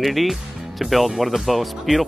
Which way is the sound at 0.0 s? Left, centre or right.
Centre.